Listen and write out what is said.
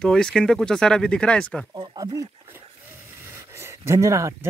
तो स्किन पे कुछ असर अभी दिख रहा है इसका? और अभी झंझनाहट।